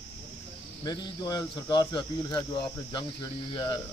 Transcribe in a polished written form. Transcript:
मेरी जो है सरकार से अपील है, जो आपने जंग छेड़ी हुई है।